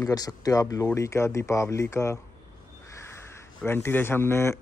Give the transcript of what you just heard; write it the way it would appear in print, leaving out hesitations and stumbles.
कर सकते हो आप लोहड़ी का, दीपावली का। वेंटिलेशन हमने।